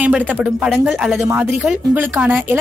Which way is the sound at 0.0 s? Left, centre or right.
Centre.